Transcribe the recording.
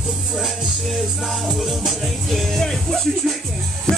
Fresh is not what I'm drinking. Hey, what you drinking?